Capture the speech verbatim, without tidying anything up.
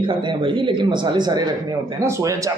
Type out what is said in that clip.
खाते हैं भाई, लेकिन मसाले सारे रखने होते हैं ना। सोया चाप।